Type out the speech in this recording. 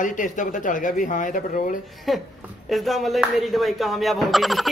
ٹیسٹ دا پتہ چل گیا وی ہاں، ایہہ تاں پٹرول ہے۔ اس دا مطلب میری دوائی کامیاب ہو گئی جی۔